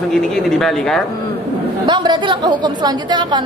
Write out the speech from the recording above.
Gini-gini di Bali kan? Bang, berarti langkah hukum selanjutnya akan